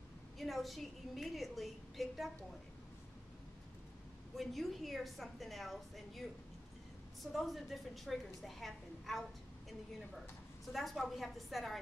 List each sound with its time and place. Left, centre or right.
0.4 s a woman's voice: centre
4.4 s a woman's voice: centre
7.3 s a woman's voice: centre